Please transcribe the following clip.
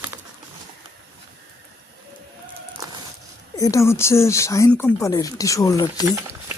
এটা হচ্ছে শাহিন কোম্পানির টিস্যু হোল্ডারটি।